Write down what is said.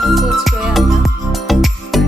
सोच पळया आतां.